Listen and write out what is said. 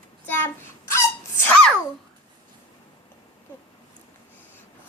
จามเอ็กชิว